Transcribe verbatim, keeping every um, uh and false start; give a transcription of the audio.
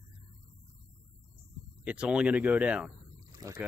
It's only gonna go down, okay?